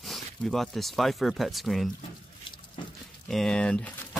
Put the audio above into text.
We bought this Fifer pet screen, and